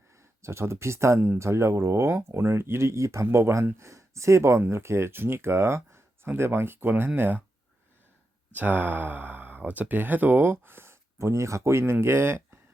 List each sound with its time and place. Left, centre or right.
0.4 s speech: right
8.5 s speech: right